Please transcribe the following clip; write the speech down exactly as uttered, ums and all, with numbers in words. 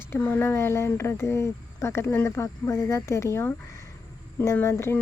கஷ்டமான வேலைன்றது பக்கத்துலேருந்து பார்க்கும்போது தான் தெரியும். இந்த மாதிரி.